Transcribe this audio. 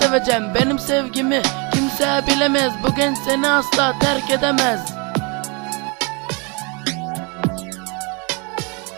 Seveceğim. Benim sevgimi kimse bilemez. Bu genç seni asla terk edemez.